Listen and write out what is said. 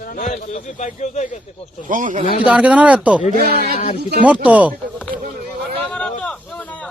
কিন্তু আর কে জানা তো মরতো।